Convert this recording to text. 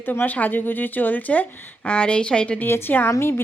তোমার সাজুগুজু চলছে। আর এই শাড়িটা দিয়েছি আমি।